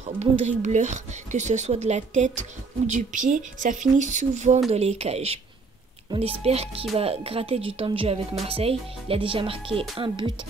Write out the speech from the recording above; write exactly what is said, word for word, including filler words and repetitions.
Bon dribbleur, que ce soit de la tête ou du pied, ça finit souvent dans les cages. On espère qu'il va gratter du temps de jeu avec Marseille. Il a déjà marqué un but.